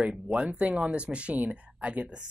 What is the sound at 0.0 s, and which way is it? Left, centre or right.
Speech, right.